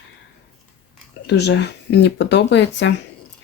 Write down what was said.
Дуже мені подобається.